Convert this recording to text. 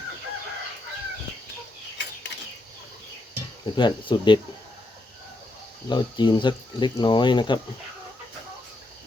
เพื่อนๆสูตรเด็ด เหล้าจีนสักเล็กน้อยนะครับ